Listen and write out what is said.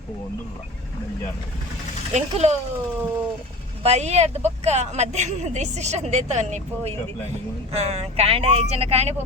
ಪೋವೊಂದುಲ್ಲ ಮಧ್ಯಾಹ್ನ. ಎಂಕುಲು ಬೈಯರ್ದು ಬೊಕ್ಕ ಮಧ್ಯಾಹ್ನ ಡಿಸಿಷನ್ ದೇತವನ್ನಿ ಪೋಯಿಂದಿ. ಪ್ಲಾನಿಂಗ್. ಕಾಂಡೆ ಜನ ಕಾಂಡೆ.